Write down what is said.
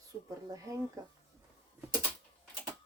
Супер легенька.